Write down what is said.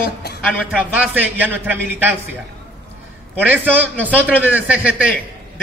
A nuestras bases y a nuestra militancia. Por eso nosotros desde CGT,